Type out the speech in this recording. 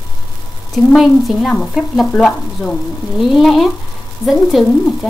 Chứng minh chính là một phép lập luận dùng lý lẽ, dẫn chứng.